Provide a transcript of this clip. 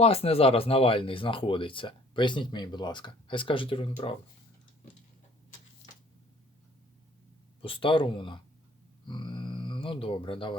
Власне, зараз Навальний знаходиться? Поясніть мені, будь ласка. Хай скажуть руни правду. Пуста руна. Ну, добре, давай.